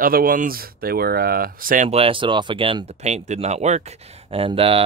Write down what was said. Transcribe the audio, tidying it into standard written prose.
Other ones, they were sandblasted off again. The paint did not work, and